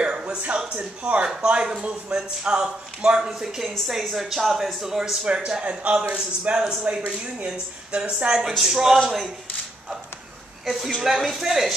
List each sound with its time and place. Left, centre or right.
0.0 s speech: centre
10.6 s speech: centre